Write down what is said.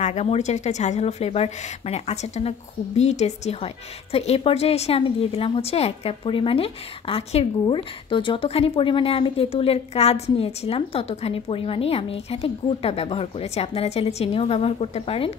নাগামরিচের একটা ঝাঝালো ফ্লেভার, মানে আচারটা না খুবই টেস্টি হয়। তো এ পর্যায়ে এসে আমি দিয়ে দিলাম হচ্ছে 1 কাপ পরিমাণে আখের গুড়। তো যতখানি পরিমাণে আমি তেঁতুলের কাঁধ নিয়েছিলাম ততখানি পরিমাণেই আমি এখানে গুড়টা ব্যবহার করেছি। আপনারা চাইলে চিনিও ব্যবহার করতে পারেন।